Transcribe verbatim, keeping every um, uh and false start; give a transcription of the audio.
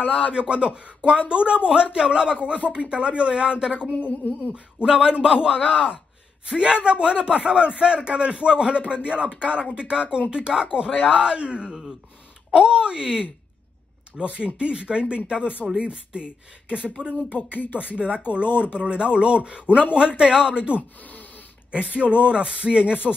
Pintalabios. Cuando, cuando una mujer te hablaba con esos pintalabios de antes, era como un, un, un, una vaina, un bajo agá. Si esas mujeres pasaban cerca del fuego, se le prendía la cara con ticaco, con un ticaco real. Hoy, los científicos han inventado esos lipsticks que se ponen un poquito así, le da color, pero le da olor. Una mujer te habla y tú, ese olor así en esos